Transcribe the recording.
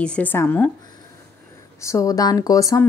తీసేసాము. So దానికోసం.